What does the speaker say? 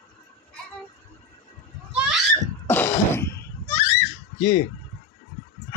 কি?